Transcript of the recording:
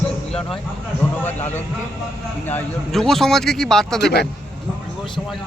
মিলন হয়। ধন্যবাদ লালনকে, তিনি আয়োজন যুব সমাজকে কি বার্তা দেবেন? যুব সমাজ।